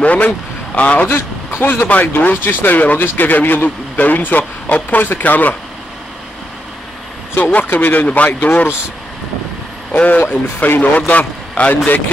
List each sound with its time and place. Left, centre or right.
0.0 s speech: left
1.0 s a man's voice: left
7.3 s a man's voice: left
10.0 s a man's voice: left